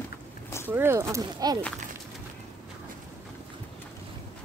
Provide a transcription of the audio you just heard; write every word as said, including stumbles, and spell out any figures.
For real, on the attic.